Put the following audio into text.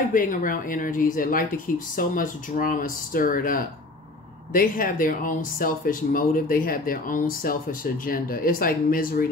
Being around energies that like to keep so much drama stirred up. They have their own selfish motive. They have their own selfish agenda. It's like misery.